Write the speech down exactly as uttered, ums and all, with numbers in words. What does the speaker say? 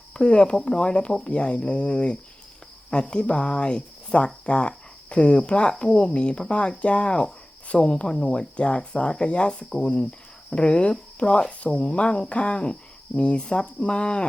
เพื่อภพน้อยและภพใหญ่เลย อธิบาย สักกะ คือพระผู้มีพระภาคเจ้า ทรงผนวดจากสากยสกุล หรือเพราะทรงมั่งคั่ง มีทรัพย์มาก